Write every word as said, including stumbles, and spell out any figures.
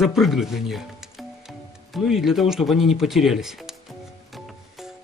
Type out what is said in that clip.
Запрыгнуть на нее. Ну и для того, чтобы они не потерялись.